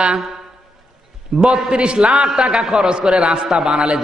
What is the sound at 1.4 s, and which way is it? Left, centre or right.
A man's voice, right.